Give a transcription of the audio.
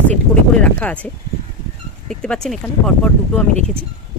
Set করে করে রাখা আছে, দেখতে পাচ্ছেন এখানে পরপর দুটো আমি রেখেছি।